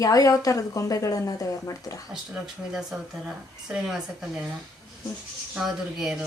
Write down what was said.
ಯಾವ ಯಾವ ಥರದ ಗೊಂಬೆಗಳನ್ನು ತಯಾರು ಮಾಡ್ತೀರಾ? ಅಷ್ಟಲಕ್ಷ್ಮಿ ದಶಾವತಾರ, ಶ್ರೀನಿವಾಸ ಕಲ್ಯಾಣ, ನವದುರ್ಗೆಯರು.